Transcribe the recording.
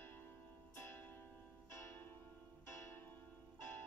(no speech)